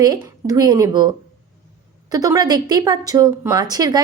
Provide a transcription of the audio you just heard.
ধুয়ে নেব। তো তোমরা দেখতেই পাচ্ছ মাছের গায়ে।